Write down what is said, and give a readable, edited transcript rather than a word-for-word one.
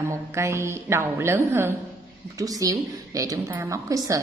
Một cây đầu lớn hơn một chút xíu để chúng ta móc cái sợi.